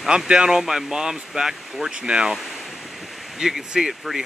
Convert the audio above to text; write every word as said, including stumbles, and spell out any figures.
I'm down on my mom's back porch now. You can see it pretty